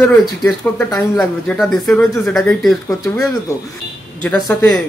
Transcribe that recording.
রয়েছি, টেস্ট করতে টাইম লাগবে, যেটা দেশে রয়েছে সেটাকেই টেস্ট করছে, বুঝেছো তো? যেটার সাথে।